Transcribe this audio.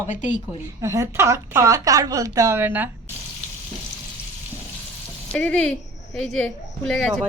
সবেতেই করি। থাক থাক, আর বলতে হবে না। এই দিদি, এই যে খুলে গেছে।